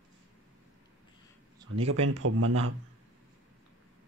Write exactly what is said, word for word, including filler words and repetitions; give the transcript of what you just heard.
ส่วนนี้ก็เป็นผมมันนะครับ